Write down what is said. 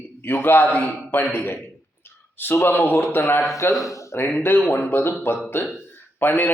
யுகாதி பண்டிகை. சுப முகூர்த்த நாட்கள் 2, 9, 10, 12.